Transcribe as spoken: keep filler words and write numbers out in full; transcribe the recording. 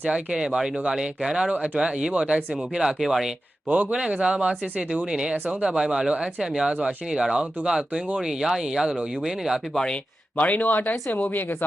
ကြိုက်ခဲ့တဲ့မာရီနိုကလည်းဂန်နာတို့အတွက်အရေးပေါ်တိုက်စစ်မှူးဖြစ်လာခဲ့ပါတယ်။ဗဟိုကွင်းလယ်ကစားသမားစစ်စစ်တူအနေနဲ့အဆုံးသတ်ပိုင်းမှာလိုအပ်ချက်များစွာရှိနေတာတောင်သူကသွင်းဂိုးတွေရရင်ရသလိုယူပေးနေတာဖြစ်ပါတယ်။မာရီနိုဟာတိုက်စစ်မှူးဖြစ်ကစ